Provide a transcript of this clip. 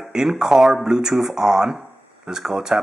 In-car Bluetooth on. Let's go tap.